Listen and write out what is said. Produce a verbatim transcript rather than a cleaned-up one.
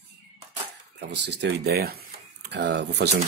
Para vocês terem uma ideia, uh, vou fazer um